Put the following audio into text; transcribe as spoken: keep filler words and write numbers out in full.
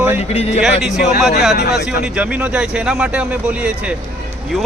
જીઆઈડીસીઓમાં જે આદિવાસીઓની જમીનો જાય છે એના માટે અમે બોલીએ છીએ. યુવા.